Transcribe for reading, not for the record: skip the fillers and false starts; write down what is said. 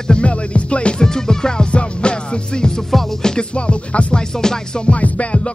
The melodies plays into the crowd's unrest. Some seeds to follow, get swallowed. I slice on mics, bad luck.